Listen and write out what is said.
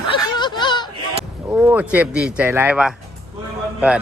โอ้ เชฟดีใจหลายวะ